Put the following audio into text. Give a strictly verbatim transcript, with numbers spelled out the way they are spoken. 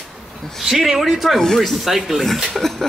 Cheating? What are you talking about? We're recycling.